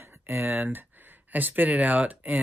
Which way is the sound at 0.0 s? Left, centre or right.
Right.